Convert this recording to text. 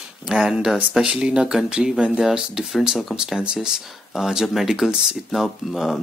And especially in a country when there are different circumstances, जब medicals इतना